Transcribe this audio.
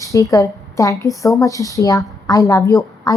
Srikar, thank you so much Shriya, I love you. I